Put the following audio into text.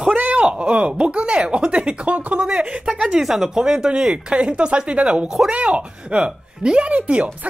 これよ、うん、僕ね、本当にこのね、タカチンさんのコメントに返答させていただいた、もうこれよ、うん、リアリティよ。